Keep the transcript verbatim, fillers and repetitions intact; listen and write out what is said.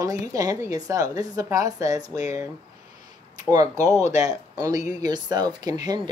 Only you can hinder yourself. This is a process where, or a goal that only you yourself can hinder.